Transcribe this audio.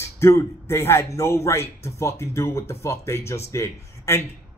Dude, they had no right to fucking do what the fuck they just did. And